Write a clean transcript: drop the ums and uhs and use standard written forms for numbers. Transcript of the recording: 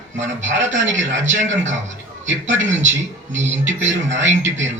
మన భారతానికి రాజ్యాంగం కావాలి. ఇప్పటి నుంచి నీ ఇంటి పేరు నా ఇంటి పేరు.